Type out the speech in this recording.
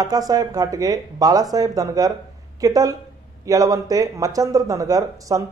ಕಾಕಾಸಾಹೇಬ್ ಘಾಟ್ಗೆ, Balasaheb ಧನಗರ್, Kittel ಯಳವಂತೆ, ಮಚಂದ್ರ ಧನಗರ್,